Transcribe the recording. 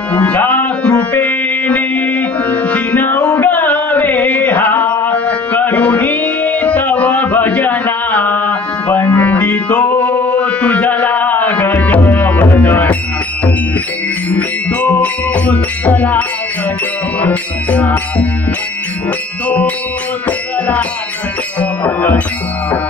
तुझ्या कृपेने दिन उगवे हा, करुणी तव भजना, वंदितो तुझला गजवदना, वंदितो तुझला गजवदना, वंदितो तुझला गजवदना.